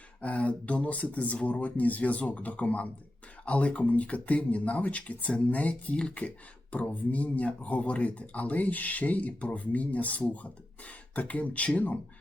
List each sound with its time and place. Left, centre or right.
0.2 s speech: left